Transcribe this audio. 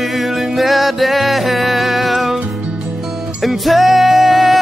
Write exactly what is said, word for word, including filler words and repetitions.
Feeling their death and tell.